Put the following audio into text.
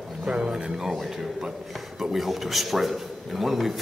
And in Norway too, but we hope to spread it. And when we